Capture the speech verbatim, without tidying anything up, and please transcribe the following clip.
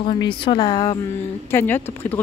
Remise sur la hum, cagnotte, prix de